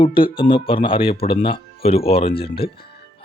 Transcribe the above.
എന്ന് പറഞ്ഞ് അറിയപ്പെടുന്ന ഒരു ഓറഞ്ച് ഉണ്ട്.